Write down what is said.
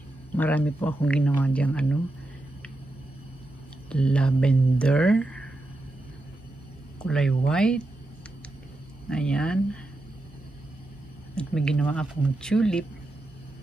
Marami po akong ginawa diyang ano, lavender, kulay white. Ayan. At may ginawa akong tulip.